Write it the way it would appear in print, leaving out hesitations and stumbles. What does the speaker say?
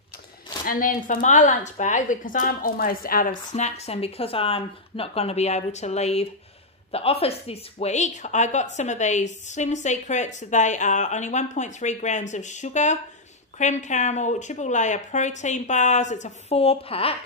And then for my lunch bag, because I'm almost out of snacks and because I'm not going to be able to leave the office this week, I got some of these Slim Secrets. They are only 1.3 grams of sugar, creme caramel, triple layer protein bars. It's a 4-pack.